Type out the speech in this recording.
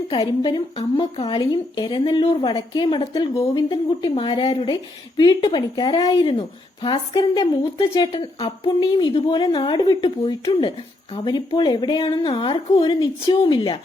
കരിമ്പനും അമ്മ കാളിയും എരനെല്ലൂർ വടക്കേ മഠത്തിൽ ഗോവിന്ദൻകുട്ടി മാരാരുടെ വീട്ടുപണിക്കാരായിരുന്നു. ഭാസ്കരന്റെ മൂത്ത ചേട്ടൻ അപ്പുണ്ണിയും ഇതുപോലെ നാടുവിട്ടു പോയിട്ടുണ്ട്. അവനിപ്പോൾ എവിടെയാണെന്ന് ആർക്കും ഒരു നിശ്ചയവുമില്ല.